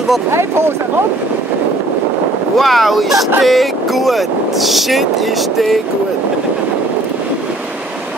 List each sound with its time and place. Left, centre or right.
0.3 s speech: right
2.5 s speech: centre